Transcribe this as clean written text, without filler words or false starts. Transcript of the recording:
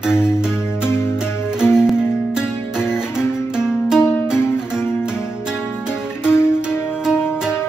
(no speech)